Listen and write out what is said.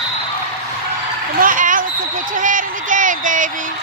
Come on, Allison, put your head in the game, baby.